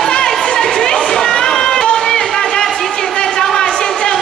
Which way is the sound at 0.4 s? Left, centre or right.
Left.